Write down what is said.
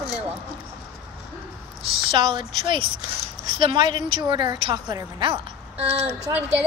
Vanilla. Solid choice. So then why didn't you order a chocolate or vanilla? Trying to get